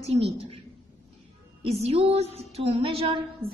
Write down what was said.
Is used to measure.